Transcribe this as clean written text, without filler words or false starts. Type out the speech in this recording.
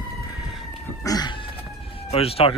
I was just talking